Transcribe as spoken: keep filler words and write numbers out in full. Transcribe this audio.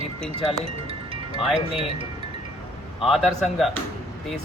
కీర్తించాలి, ఆయన్ని ఆదర్శంగా.